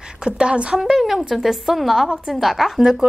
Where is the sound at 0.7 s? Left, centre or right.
Centre.